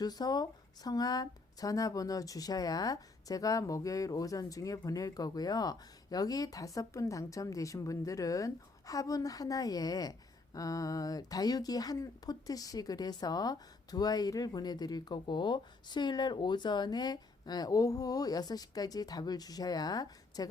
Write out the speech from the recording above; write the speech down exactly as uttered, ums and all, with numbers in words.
주소, 성함, 전화번호 주셔야 제가 목요일 오전 중에 보낼 거고요. 여기 다섯 분 당첨되신 분들은 화분 하나에 어, 다육이 한 포트씩을 해서 두 아이를 보내드릴 거고, 수요일날 오전에 오후 여섯 시까지 답을 주셔야 제가